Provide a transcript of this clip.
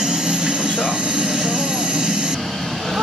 Kom så.